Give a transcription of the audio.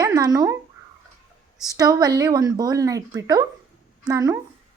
ನಾನು ಸ್ಟೌವಲ್ಲಿ ಒಂದು ಬೌಲ್ನ ಇಟ್ಬಿಟ್ಟು ನಾನು.